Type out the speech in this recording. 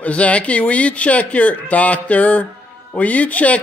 Zachy, will you check your doctor? Will you check